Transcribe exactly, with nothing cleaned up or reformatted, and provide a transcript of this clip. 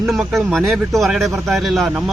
ಹೆಣ್ಣು ಮಕ್ಕಳು ಮನೆ ಬಿಟ್ಟು ಹೊರಗಡೆ ಬರ್ತಾ ಇರಲಿಲ್ಲ. ನಮ್ಮ.